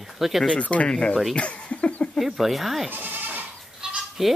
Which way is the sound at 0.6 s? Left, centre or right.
Left.